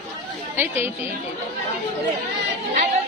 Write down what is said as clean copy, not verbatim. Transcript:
এই তো, এই তো, এই তো।